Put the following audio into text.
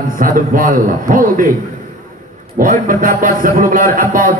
Satu ball holding. Poin bertambah 10 melawan 4.